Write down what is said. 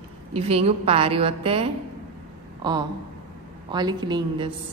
E vem o par, eu até, ó, olha que lindas.